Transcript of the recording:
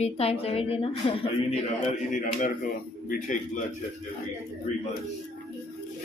Three times already na. You need a medical recheck blood test every 3 months.